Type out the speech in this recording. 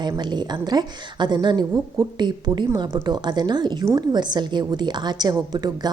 ಟೈಮಲ್ಲಿ ಅಂದರೆ ಅದನ್ನು ನೀವು ಕುಟ್ಟಿ ಪುಡಿ ಮಾಡಿಬಿಟ್ಟು ಅದನ್ನು ಯೂನಿವರ್ಸಲ್ಗೆ ಊದಿ ಆಚೆ ಹೋಗ್ಬಿಟ್ಟು.